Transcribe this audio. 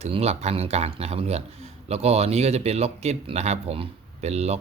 ถึงหลักพันกลางๆนะครับเพื่อนๆแล้วก็อันนี้ก็จะเป็นล็อกเก็ตนะครับผมเป็นล็อก